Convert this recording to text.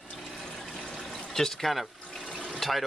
Just to kind of tide